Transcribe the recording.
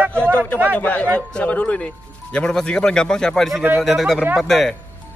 Ya, coba, coba, coba. Ayo, ayo. Siapa dulu ini? Yang menurut Mas Dika paling gampang siapa di sini? Di antara kita berempat deh.